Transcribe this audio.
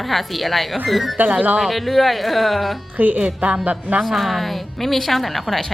ทาสีอะไรก็คือ แต่ละรอบ หยิไปเรื่อยๆเออ create ตามแบบหน้างาน ใช่ไม่มีช่างแต่งหน้าคนไหนใช้